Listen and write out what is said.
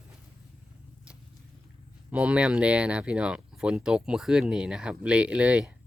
มอมแมมแดนะพี่น้องฝนตกเมื่อคืนนี่นะครับ เละเลย